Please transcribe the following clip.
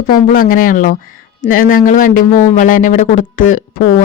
പോകുമ്പോഴും അങ്ങനെയാണല്ലോ, ഞങ്ങൾ വണ്ടി പോകുമ്പോൾ തന്നെ ഇവിടെ കൊടുത്ത് പോവുക.